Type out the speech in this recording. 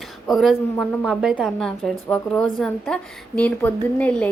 ఒకరోజు మొన్న మా అబ్బాయితో అన్నాను ఫ్రెండ్స్, ఒక రోజు అంతా నేను పొద్దున్నే.